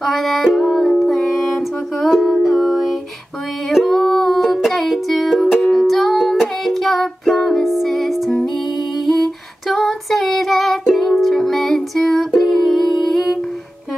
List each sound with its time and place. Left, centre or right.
0.0 s music: centre
6.6 s child singing: centre
7.3 s music: centre
9.0 s female singing: centre